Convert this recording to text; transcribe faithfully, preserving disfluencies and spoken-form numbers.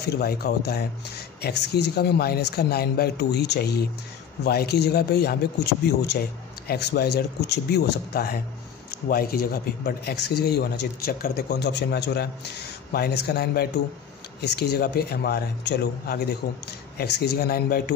फिर वाई का होता है। एक्स की जगह में माइनस का nine by two ही चाहिए, वाई की जगह पे यहाँ पे कुछ भी हो चाहे x Y Z कुछ भी हो सकता है वाई की जगह पे, बट एक्स की जगह ये होना चाहिए। चेक करते कौन सा ऑप्शन मैच हो रहा है। माइनस का nine by two, इसकी जगह पे एम आ रहा है। चलो आगे देखो, एक्स की जगह nine by two.